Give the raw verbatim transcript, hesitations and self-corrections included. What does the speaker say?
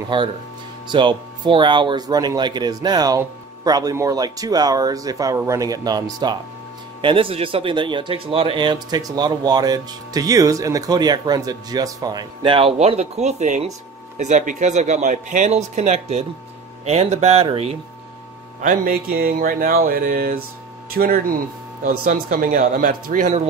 Harder. So four hours running like it is now, probably more like two hours if I were running it non-stop. And this is just something that, you know, takes a lot of amps, takes a lot of wattage to use, and the Kodiak runs it just fine. Now, one of the cool things is that because I've got my panels connected and the battery, I'm making, right now it is two hundred and, oh, the sun's coming out. I'm at three hundred.